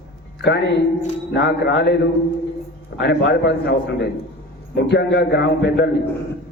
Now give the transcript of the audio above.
కానీ నాకు రాలేదు అని బాధపడాల్సిన అవసరం లేదు. ముఖ్యంగా గ్రామ పెద్దల్ని.